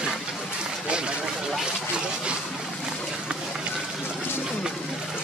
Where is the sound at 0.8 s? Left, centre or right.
Right.